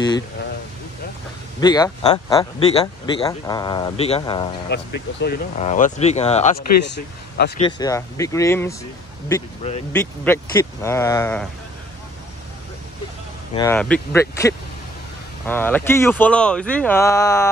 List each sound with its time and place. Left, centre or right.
1.6 s speech: centre
4.7 s speech: left
6.8 s speech: left
7.6 s speech: centre
10.2 s speech: centre
13.6 s speech: centre